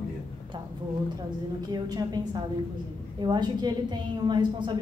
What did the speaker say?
Tá, vou traduzindo o que eu tinha pensado, inclusive. Eu acho que ele tem uma responsabilidade.